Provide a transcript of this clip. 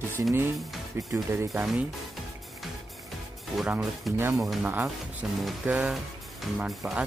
Di sini video dari kami. Kurang lebihnya mohon maaf. Semoga bermanfaat.